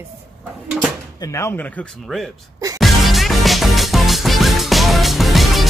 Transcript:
And now I'm gonna cook some ribs.